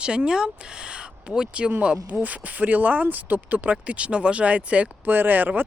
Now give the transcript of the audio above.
Навчання. Потім був фріланс, тобто практично вважається як перерва.